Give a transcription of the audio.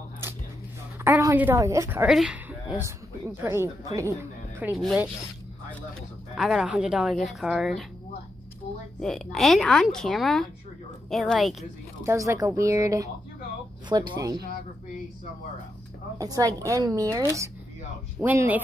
I got a $100 gift card. It's pretty, pretty, pretty lit. I got a $100 gift card. And on camera, it like does like a weird flip thing. It's like in mirrors. When if